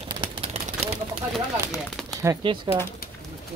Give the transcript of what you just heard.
वो पक्का जोड़ा लग गया। किसका?